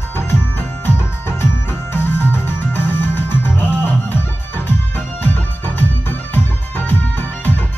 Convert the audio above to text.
(no speech)